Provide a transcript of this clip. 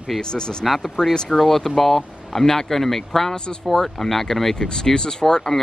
Piece. This is not the prettiest girl at the ball. I'm not going to make promises for it. I'm not going to make excuses for it. I'm